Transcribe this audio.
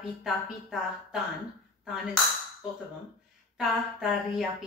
Pita, Pita, Tan. Tan is both of them. Ta, Ta, Ria,